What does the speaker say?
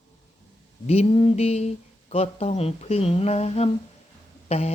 ดินดีก็ต้องพึ่งน้ำ แต่